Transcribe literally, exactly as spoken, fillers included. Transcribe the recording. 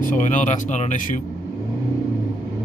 So I know that's not an issue.